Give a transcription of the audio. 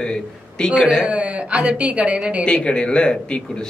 Tea கடை. அது tea கடையில. டீ கடையில டீ குடிச்சிட்டு.